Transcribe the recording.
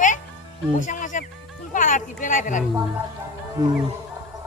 বৈশাখ মাসে ফুল পাড় আর কি, বেড়ায় বেড়ায়।